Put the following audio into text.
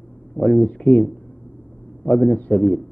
والمسكين وابن السبيل.